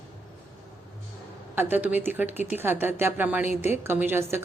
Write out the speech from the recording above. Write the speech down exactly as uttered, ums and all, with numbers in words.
आता तुम्ही तिखट किती खाता त्याप्रमाणे इथे कमी जास्त.